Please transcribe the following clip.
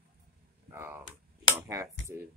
You don't have to